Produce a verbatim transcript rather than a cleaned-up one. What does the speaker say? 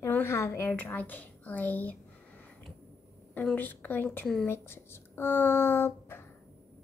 I don't have air dry clay. I'm just going to mix this up.